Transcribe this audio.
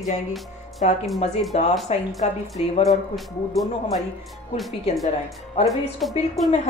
जाएंगी ताकि मज़ेदार सा इनका भी फ्लेवर और खुशबू दोनों हमारी कुल्फ़ी के अंदर आए। और अभी इसको बिल्कुल मैं।